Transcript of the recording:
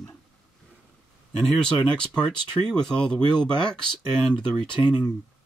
And here's our next parts tree with all the wheel backs and the retaining